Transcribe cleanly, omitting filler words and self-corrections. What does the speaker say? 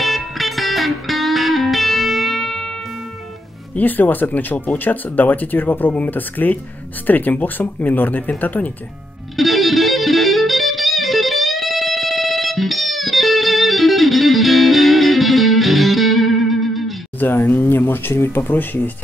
Если у вас это начало получаться, давайте теперь попробуем это склеить с третьим боксом минорной пентатоники. Да, не, может что-нибудь попроще есть.